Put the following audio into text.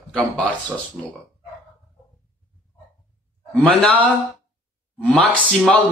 կամ բարձրացնողը։ Մնա մաքսիմալ։